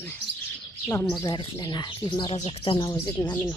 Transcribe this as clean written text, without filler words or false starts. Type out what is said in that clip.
اللهم بارك لنا فيما رزقتنا وزدنا منه.